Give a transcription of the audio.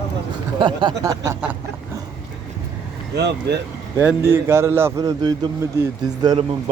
Ya Ben diye karı lafını duydum mu diye dizlerimin.